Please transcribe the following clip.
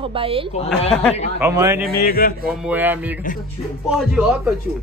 Roubar ele? Como é, amiga? Como é, inimiga? Como é, amiga? Porra de oca, tio.